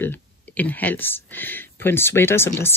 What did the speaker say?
En hals på en sweater, som der.